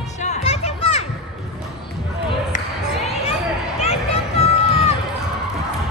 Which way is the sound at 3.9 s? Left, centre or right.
Centre.